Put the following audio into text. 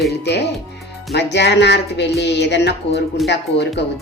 వెళితే మధ్యాహ్నారతి వెళ్ళి ఏదన్నా కోరుకుంటే ఆ కోరిక.